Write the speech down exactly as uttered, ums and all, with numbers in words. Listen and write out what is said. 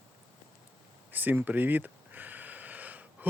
Всім привіт.